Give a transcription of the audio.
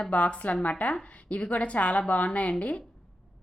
బాక్సులు అనమాట. ఇవి కూడా చాలా బాగున్నాయండి.